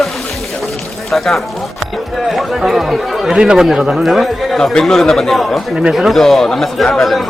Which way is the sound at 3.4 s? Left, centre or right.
Centre.